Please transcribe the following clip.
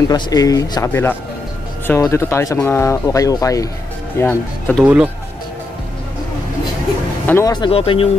Class A sa kabila. So dito tayo sa mga ukay-ukay. Yan, sa dulo. Anong oras nag-open yung